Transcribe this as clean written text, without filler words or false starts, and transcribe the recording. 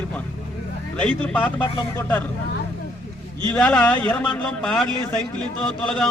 రైతులు పాత బట్టలు అమ్ముకుంటారు. ఈవేళ ఎర్రమండలం పాడలి సంకిలితో తొలగా.